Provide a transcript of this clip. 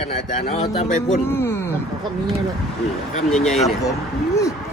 อาจารย์เอาตั้งไปพุ่น คำนี้เลย คำใหญ่ๆเนี่ย ครับผม